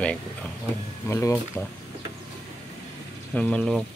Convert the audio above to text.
Oh, maluwag pa. Maluwag.